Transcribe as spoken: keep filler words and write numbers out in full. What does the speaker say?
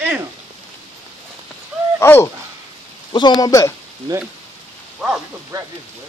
Damn. Oh, what's on my back? Nothing. Rob, you can grab this, boy.